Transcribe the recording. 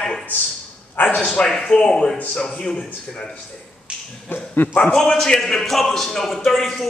Backwards. I just write forward so humans can understand. My poetry has been published in over 34